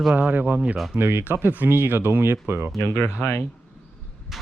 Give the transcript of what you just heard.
출발하려고 합니다. 근데 여기 카페 분위기가 너무 예뻐요. 연결 hi.